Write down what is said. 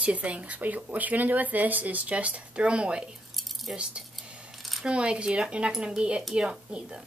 Two things. What you're going to do with this is just throw them away. Just throw them away because you're not going to be, you don't need them.